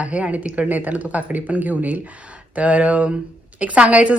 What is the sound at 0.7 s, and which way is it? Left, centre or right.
Speech, right.